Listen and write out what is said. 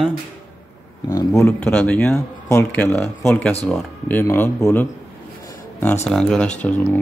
Bo'lib turadigan polkasi bor. Bemalol bo'lib narsalarni joylashtirish.